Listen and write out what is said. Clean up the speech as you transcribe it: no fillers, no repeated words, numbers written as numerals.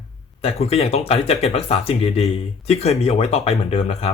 แต่คุณก็ยังต้องการที่จะเก็บรักษาสิ่งดีๆ ที่เคยมีเอาไว้ต่อไปเหมือนเดิมนะครับ